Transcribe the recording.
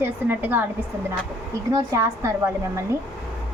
చేస్తున్నట్టుగా అనిపిస్తుంది నాకు. ఇగ్నోర్ చేస్తున్నారు వాళ్ళు మిమ్మల్ని.